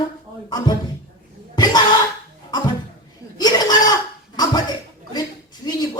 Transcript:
원? 안 판대. 100만 원? 안 판대. 200만 원? 안 판대. 그래 주인이.